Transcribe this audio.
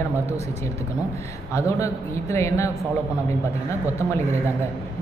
மருத்துவ சிகிச்சை எடுத்துக்கணும். அதோட இதில் என்ன ஃபாலோ பண்ணணும் அப்படின்னு பார்த்தீங்கன்னா கொத்தமல்லி விதை தாங்க.